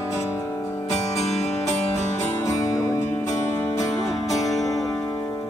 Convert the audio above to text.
1h30.